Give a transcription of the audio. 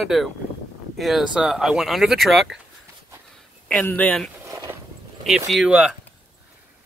Do is I went under the truck, and then if you